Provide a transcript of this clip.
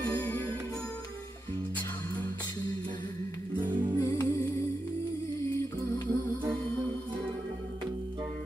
청춘만 늙어.